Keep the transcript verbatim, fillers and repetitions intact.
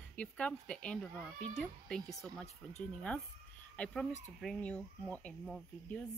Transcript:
You've come to the end of our video. Thank you so much for joining us. I promise to bring you more and more videos.